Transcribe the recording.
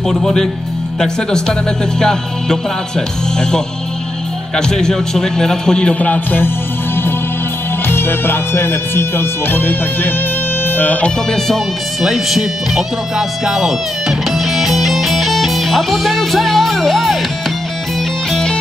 Podvody, tak se dostaneme teďka do práce. Jako každý, že jo, člověk nerad chodí do práce. To je práce, je nepřítel svobody, takže o tom je song Slave Ship, otrokářská loď. A pojďte ruce nahoru, hej!